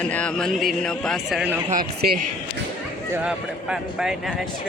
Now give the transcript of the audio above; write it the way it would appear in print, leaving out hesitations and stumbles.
અને આ મંદિરનો પાછળનો ભાગ છે. જો આપણે પાનબાઈના આશ્રમ.